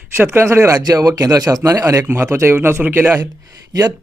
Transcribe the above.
शेतकऱ्यांसाठी राज्य व केंद्र शासनाने अनेक महत्त्वाच्या योजना सुरू केल्या आहेत. यात.